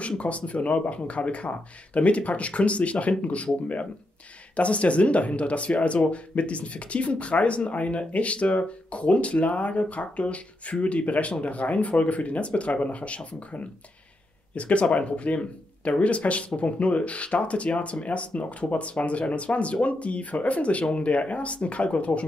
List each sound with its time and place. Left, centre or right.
0.2 s speech: left
4.6 s speech: left